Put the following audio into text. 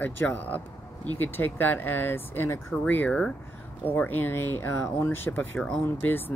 a job. You could take that as in a career or in a ownership of your own business.